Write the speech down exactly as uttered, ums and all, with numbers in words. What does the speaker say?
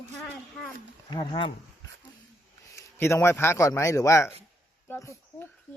ห้าถ้ ห้าถ้ำพี่ต้องไหว้พระก่อนไหมหรือว่า ำเราจุดธูปเที